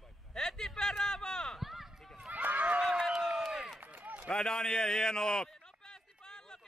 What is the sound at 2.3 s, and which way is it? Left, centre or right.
Run, right.